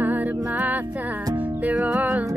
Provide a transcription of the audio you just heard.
Mata, there are.